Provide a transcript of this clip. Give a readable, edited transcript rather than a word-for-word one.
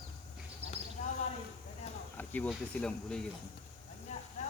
আর কি বলতেছিলাম ভুলে গেছি।